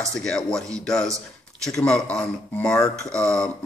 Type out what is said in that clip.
At what he does. Check him out on Mark.